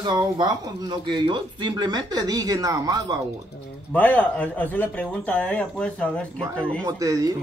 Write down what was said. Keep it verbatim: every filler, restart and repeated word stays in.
Vamos, no que yo simplemente dije nada más, vamos. Vaya, hacerle pregunta a ella, pues, a ver qué te dice. Como te digo.